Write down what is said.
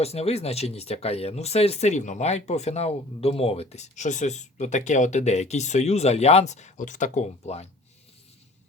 Ось невизначеність, яка є, ну все рівно мають по фіналу домовитись. Щось ось таке от іде, якийсь союз, альянс, от в такому плані.